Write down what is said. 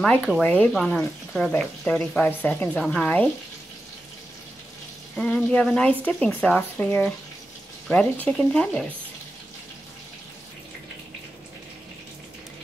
Microwave for about 35 seconds on high. And you have a nice dipping sauce for your breaded chicken tenders.